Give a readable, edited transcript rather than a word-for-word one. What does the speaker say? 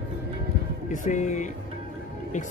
इसे।